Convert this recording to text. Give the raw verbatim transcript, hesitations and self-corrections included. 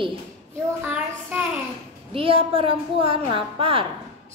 You are sad. Dia perempuan lapar.